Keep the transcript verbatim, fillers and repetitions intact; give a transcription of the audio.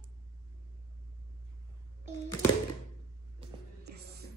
Yes.